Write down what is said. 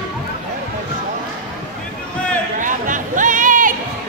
Grab that leg.